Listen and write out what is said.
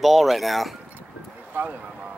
Ball right now. It's probably my mom.